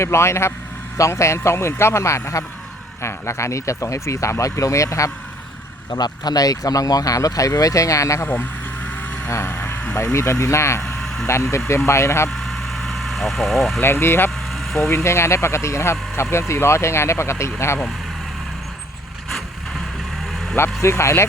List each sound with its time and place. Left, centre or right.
0.0 s speech: left
5.9 s speech: left
8.3 s vehicle: left
10.2 s speech: left
10.8 s vehicle: centre
11.9 s speech: left
12.3 s vehicle: centre
13.8 s speech: left
14.5 s vehicle: centre
14.8 s speech: left
20.8 s speech: left